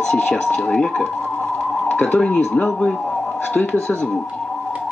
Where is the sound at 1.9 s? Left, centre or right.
Left.